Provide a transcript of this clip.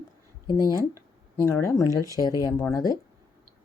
ഇന്ന് ഞാൻ നിങ്ങളുടെ മുന്നിൽ ഷെയർ ചെയ്യാൻ പോണത്.